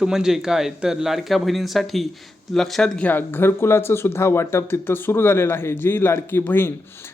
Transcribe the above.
म्हणजे काय, तर लाडक्या बहिणींसाठी लक्षात घ्या, घरकुलाचं सुद्धा वाटप तिथं सुरू झालेलं आहे. जी लाडकी बहीण.